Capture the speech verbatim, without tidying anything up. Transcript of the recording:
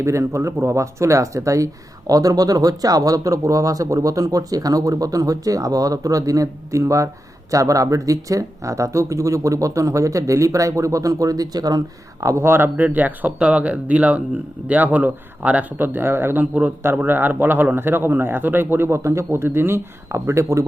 Heavy রেনফলের পূর্বাভাস চলে আসছে। তাই অদল বদল হচ্ছে, আবহাওয়া দপ্তরের পূর্বাভাসে পরিবর্তন করছে, এখানেও পরিবর্তন হচ্ছে। আবহাওয়া দপ্তর দিনে তিনবার চারবার আপডেট দিচ্ছে, তাতেও কিছু কিছু পরিবর্তন হয়ে যাচ্ছে, ডেলি প্রায় পরিবর্তন করে দিচ্ছে। কারণ আবহাওয়ার আপডেট যে এক সপ্তাহ আগে দিলা দেওয়া হলো আর এক সপ্তাহ একদম পুরো তারপরে আর বলা হলো না, সেরকম নয়। এতটাই পরিবর্তন যে প্রতিদিনই আপডেটে পরিবর্তন।